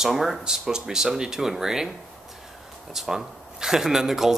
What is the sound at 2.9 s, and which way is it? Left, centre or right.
Speech, centre.